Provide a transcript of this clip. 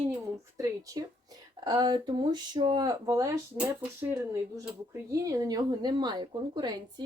Мінімум втричі, тому що Валеш не поширений дуже в Україні, на нього немає конкуренції.